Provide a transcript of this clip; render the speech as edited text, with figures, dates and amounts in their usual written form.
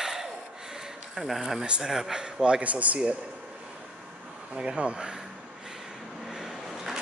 I don't know how I messed that up. Well, I guess I'll see it when I get home.